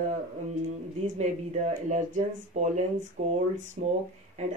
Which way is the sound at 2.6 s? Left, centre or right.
Right.